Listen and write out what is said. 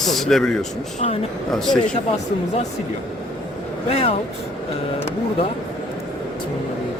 Silebiliyorsunuz. Aynen. Ha, Delete'e bastığımızda siliyor. Veyahut burada.